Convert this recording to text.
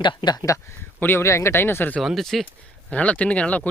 இந்தா இந்தா இந்தா, முடிய முடியா. எங்கே டைனோசரஸ் வந்துச்சு? நல்லா தின்னுங்க, நல்லா.